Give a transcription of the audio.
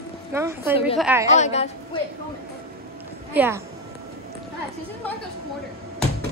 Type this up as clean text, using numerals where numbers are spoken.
No? Play replay. All right, guys. Wait, comment. Yeah. Guys, this is Marco's quarter.